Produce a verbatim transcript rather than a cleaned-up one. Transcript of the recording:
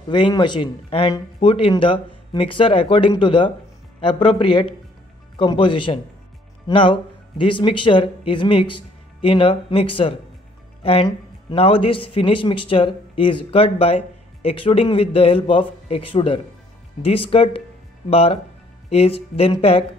Weighing machine and put in the mixer according to the appropriate composition. Now this mixture is mixed in a mixer, and now this finished mixture is cut by extruding with the help of extruder. This cut bar is then packed.